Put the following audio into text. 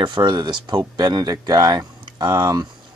Further, this Pope Benedict guy.